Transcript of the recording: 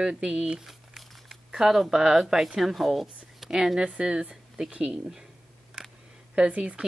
The Cuttlebug by Tim Holtz, and this is the King, because he's